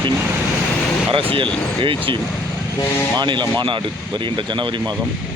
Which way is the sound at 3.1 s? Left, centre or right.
Right.